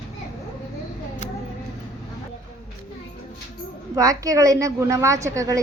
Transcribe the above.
ವಾಕ್ಯಗಳಲ್ಲಿನ ಗುಣವಾಚಕಗಳು.